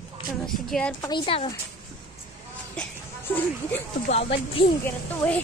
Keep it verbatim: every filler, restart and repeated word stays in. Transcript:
Ano si J R, pakita ka. Babad finger to eh.